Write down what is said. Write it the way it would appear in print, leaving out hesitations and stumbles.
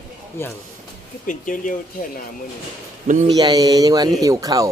หยัง คือเป็นเจียวเลียวแท้หน้ามื้อนี้ มันเมียยังว่าหิวข้าว